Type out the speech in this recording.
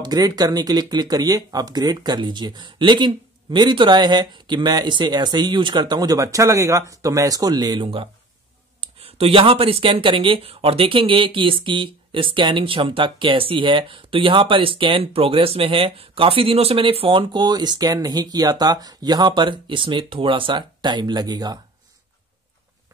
Upgrade करने के लिए क्लिक करिए, अपग्रेड कर लीजिए। लेकिन मेरी तो राय है कि मैं इसे ऐसे ही यूज करता हूं, जब अच्छा लगेगा तो मैं इसको ले लूंगा। तो यहां पर स्कैन करेंगे और देखेंगे कि इसकी स्कैनिंग क्षमता कैसी है। तो यहां पर स्कैन प्रोग्रेस में है। काफी दिनों से मैंने फोन को स्कैन नहीं किया था, यहां पर इसमें थोड़ा सा टाइम लगेगा।